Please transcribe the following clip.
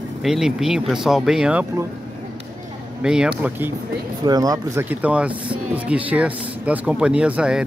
Bem limpinho, pessoal, bem amplo. Bem amplo aqui em Florianópolis. Aqui estão os guichês das companhias aéreas.